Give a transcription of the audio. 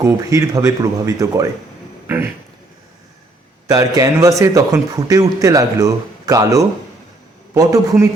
গভীরভাবে প্রভাবিত করে। তার ক্যানভাসে তখন ফুটে উঠতে লাগলো কালো পটভূমিতে।